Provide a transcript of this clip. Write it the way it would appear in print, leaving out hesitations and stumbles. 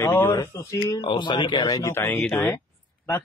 और सुशील और सभी कह रहे हैं जिताएंगे जो है।